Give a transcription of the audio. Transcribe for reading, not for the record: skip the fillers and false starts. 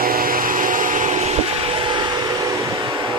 (no speech)